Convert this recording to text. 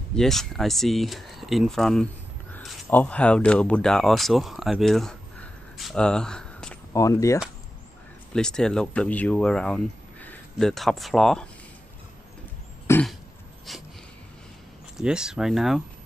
Yes, I see in front of have the Buddha also. I will on there. Please take a look the view around the top floor. Yes, right now.